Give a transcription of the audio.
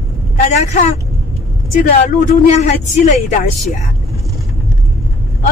大家看，这个路中间还积了一点雪。